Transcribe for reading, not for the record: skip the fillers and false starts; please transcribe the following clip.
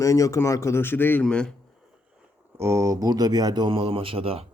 En yakın arkadaşı değil mi? O burada bir yerde olmalı Maşa'da.